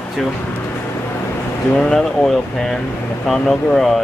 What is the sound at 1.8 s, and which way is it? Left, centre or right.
Speech, centre.